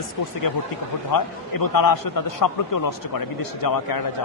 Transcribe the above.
Course থেকে ভর্তি হতে হয় এবং তারা আসলে তাদের স্বপ্নকেও নষ্ট করে, বিদেশে যাওয়া, কানাডা যাওয়া।